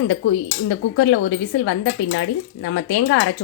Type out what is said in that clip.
இந்த குக்கரில் ஒரு விசில் வந்த பின்னாடி நம்ம தேங்காய் அரைச்சி.